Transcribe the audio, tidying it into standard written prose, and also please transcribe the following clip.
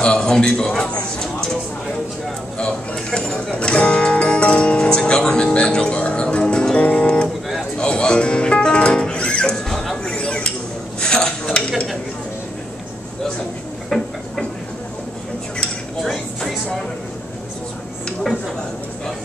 Home Depot. Oh. It's a government banjo bar, huh? Oh, wow.